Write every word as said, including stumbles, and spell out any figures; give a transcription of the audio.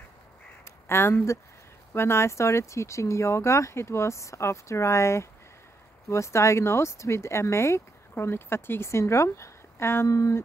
And when I started teaching yoga, it was after I was diagnosed with M E, chronic fatigue syndrome, and